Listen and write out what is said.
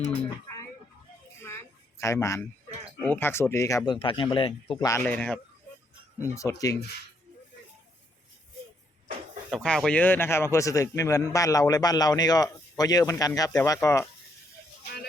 ขายหมานโอ้ผักสดดีครับเบิ่งผักยังแมลงทุกร้านเลยนะครับ สดจริง กับข้าวก็เยอะนะครับอำเภอสตึกไม่เหมือนบ้านเราเลยบ้านเรานี่ก็เยอะเหมือนกันครับ แต่ว่าก็